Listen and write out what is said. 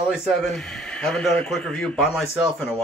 LA7, haven't done a quick review by myself in a while.